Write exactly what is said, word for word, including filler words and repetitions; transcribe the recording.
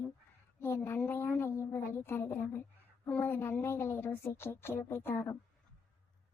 நீர் நன்மையான ஈவுகளை தருகிறவர். உமது நன்மைகளை ருசிக்க கிருபை தாரும்.